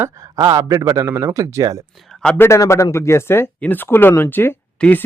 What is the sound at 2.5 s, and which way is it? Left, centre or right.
Speech, left.